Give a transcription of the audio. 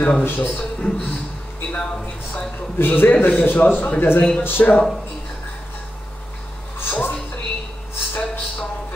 Piramisok. És az érdekes az, hogy ezek se a 43 stepstone.